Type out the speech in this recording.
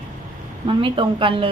มันไม่ตรงกันเลย